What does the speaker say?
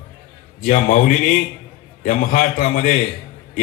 ज्या माऊलीनी या महाराष्ट्रामध्ये.